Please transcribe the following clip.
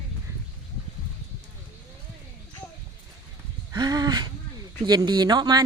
เย็นดีเนาะมา